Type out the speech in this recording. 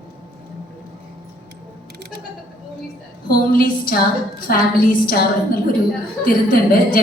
Homely star, family star എന്നുള്ളൊരു തിരുത്തുണ്ട്.